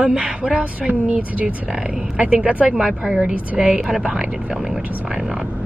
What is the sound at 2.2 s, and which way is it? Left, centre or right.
Speech, right.